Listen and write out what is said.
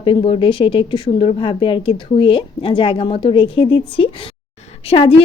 বোর্ডে সেটা একটু সুন্দরভাবে আর কি ধুয়ে জায়গা মতো রেখে দিচ্ছি। সাজিয়ে।